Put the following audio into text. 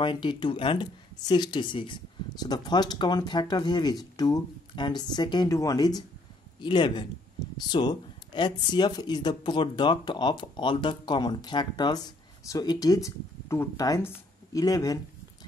22 and 66. So the first common factor here is 2 and second one is 11. So HCF is the product of all the common factors. So it is 2 times 11.